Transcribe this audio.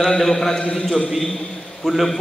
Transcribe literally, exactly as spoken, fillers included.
Démocratique d'Éthiopie pour le.